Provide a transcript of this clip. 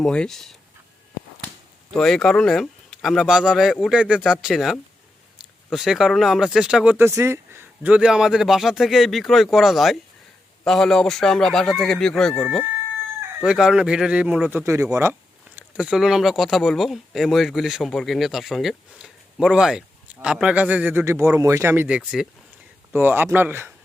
মহিষ। তো এই কারণে আমরা বাজারে উঠাইতে চাচ্ছি না। তো সে কারণে আমরা চেষ্টা করতেছি যদি আমাদের বাসা থেকে বিক্রয় করা যায় তাহলে অবশ্যই আমরা বাসা থেকে বিক্রয় করব। তো এই কারণে ভিডিওটি মূলত তৈরি করা। তো চলুন আমরা কথা বলবো এই মহিষগুলি সম্পর্কে নিয়ে তার সঙ্গে। বড় ভাই, আপনার কাছে যে দুটি বড় মহিষ আমি দেখছি, তো আপনার